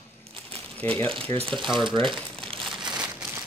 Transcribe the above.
Okay, yep, here's the power brick.